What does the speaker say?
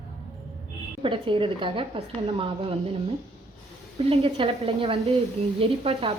வடை செய்கிறதுக்காக ஃபஸ்ட்டு அந்த மாவை வந்து நம்ம பிள்ளைங்க, சில பிள்ளைங்க வந்து எரிப்பாக.